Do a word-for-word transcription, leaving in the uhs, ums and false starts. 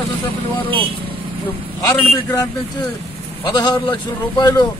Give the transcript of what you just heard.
శాసనసభ్యులు వారు R&B grant నుంచి పదహారు లక్షల రూపాయలు.